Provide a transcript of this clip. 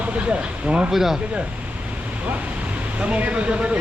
Rumah apa dah? Kamu pekerja baru?